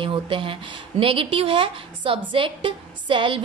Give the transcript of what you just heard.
होते हैं। नेगेटिव है सब्जेक्ट, सेल।